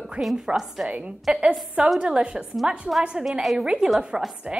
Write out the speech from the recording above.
Cream frosting. It is so delicious, much lighter than a regular frosting.